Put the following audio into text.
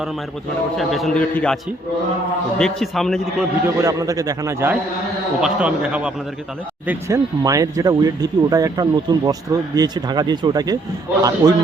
মায়ের প্রতিমাটা করছি, আমি পেছন দিকে ঠিক আছি। তো দেখছি সামনে যদি কোনো ভিডিও করে আপনাদেরকে দেখানো যায়, ও পাশটাও আমি দেখাবো আপনাদেরকে। তাহলে দেখছেন মায়ের যেটা উইয়ের ঢিপি, ওটাই একটা নতুন বস্ত্র দিয়েছে, ঢাকা দিয়েছে ওটাকে। আর ওই